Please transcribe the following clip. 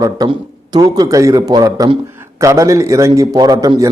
போராட்டம், தூக்கு கயிறு போராட்டம், கடலில் இறங்கி போராட்டம்.